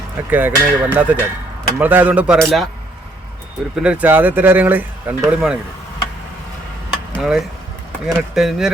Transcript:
കേൾക്കണ വല്ലാത്ത ജാതി. നമ്മളതായതുകൊണ്ട് പറയില്ല. ഉരുപ്പിന്റെ ഒരു ചാതി എത്ര കാര്യങ്ങൾ കണ്ടോളി വേണമെങ്കിൽ ഞങ്ങൾ ഇങ്ങനെ ഇട്ട്.